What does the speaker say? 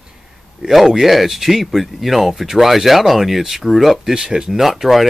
Oh yeah, it's cheap, but you know, if it dries out on you, it's screwed up. This has not dried